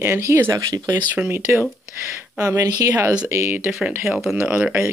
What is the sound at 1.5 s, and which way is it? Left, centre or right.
Speech, right.